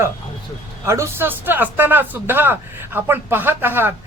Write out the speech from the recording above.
68 असताना सुद्धा आपण पाहत आहात.